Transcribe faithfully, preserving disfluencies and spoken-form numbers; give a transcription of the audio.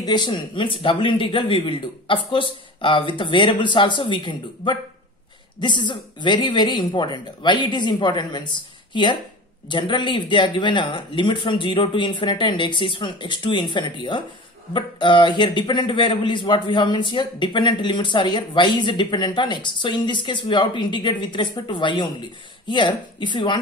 Integration means double integral we will do. Of course, uh, with the variables also we can do, but this is very very important. Why it is important means here generally if they are given a limit from zero to infinity and x is from x to infinity, uh, but uh, here dependent variable is what we have means here dependent limits are here, y is dependent on x. So in this case we have to integrate with respect to y only. Here if we want